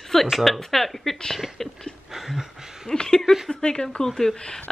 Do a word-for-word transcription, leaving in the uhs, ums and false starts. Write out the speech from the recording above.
Just like cuts out your chin. You're like, I'm cool too.